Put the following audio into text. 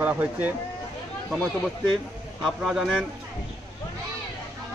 করা হয়েছে। সমস্ত উপস্থিতি, আপনারা জানেন।